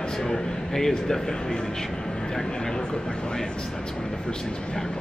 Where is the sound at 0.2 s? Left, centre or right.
Centre.